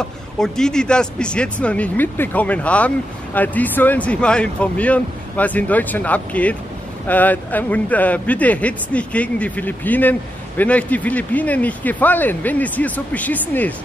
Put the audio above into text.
Und die, die das bis jetzt noch nicht mitbekommen haben, die sollen sich mal informieren, was in Deutschland abgeht. Und bitte hetzt nicht gegen die Philippinen, wenn euch die Philippinen nicht gefallen, wenn es hier so beschissen ist.